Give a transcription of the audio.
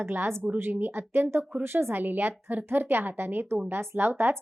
Glass गुरुजींनी अत्यंत कृश झालेल्या थरथरत्या हाताने तोंडास लावताच.